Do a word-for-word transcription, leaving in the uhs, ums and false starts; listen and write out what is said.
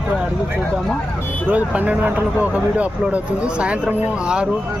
అడిగి చూద్దాము. ఈరోజు పన్నెండు గంటలకు ఒక వీడియో అప్లోడ్ అవుతుంది. సాయంత్రము ఆరు.